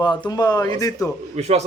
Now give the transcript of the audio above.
ತುಂಬಾ ಇದಿತ್ತು. ವಿಶ್ವಾಸ.